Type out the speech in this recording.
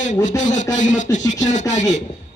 ಉದ್ಯೋಗಕ್ಕಾಗಿ ಮತ್ತು ಶಿಕ್ಷಣಕ್ಕಾಗಿ.